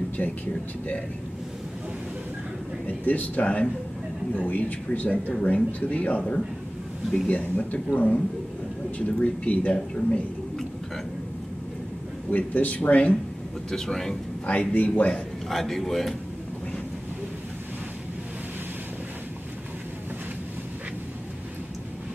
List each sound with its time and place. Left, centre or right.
0.2 s speech: left
3.1 s speech: left
12.3 s speech: left
13.7 s speech: centre
14.4 s speech: left
15.5 s speech: centre